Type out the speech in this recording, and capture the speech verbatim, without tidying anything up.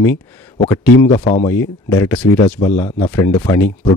ఒక టీమ్గా ఫామ్ అయ్యి డైరెక్టర్ శ్రీరాజ్ బల్లా, నా ఫ్రెండ్ ఫణి.